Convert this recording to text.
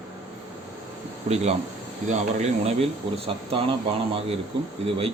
குடிக்கலாம். இது அவர்களின் உணவில் ஒரு சத்தான பானமாக இருக்கும். இது.